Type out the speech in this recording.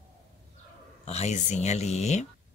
A raizinha ali.